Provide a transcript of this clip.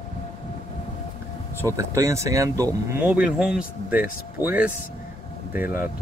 So, te estoy enseñando mobile homes después de la